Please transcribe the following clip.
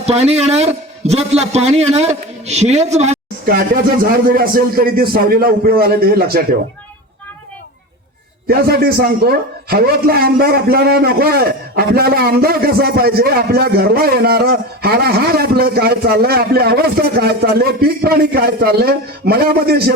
पाणी येणार, जतला पाणी येणार, हेच. काट्याचं झाड जरी असेल तरी ते सावलीला उपयोग आले, हे लक्षात ठेवा. त्यासाठी सांगतो, हवेतला आमदार आपल्याला नको आहे. आपल्याला आमदार कसा पाहिजे? आपल्या घरला येणार, हालाहाल आपलं काय चाललंय, आपली अवस्था काय चालले, पीक पाणी काय चाललंय, मळ्यामध्ये.